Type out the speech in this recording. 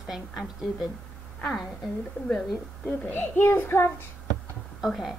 Thing. I'm stupid. I am really stupid. He was crunch. Okay.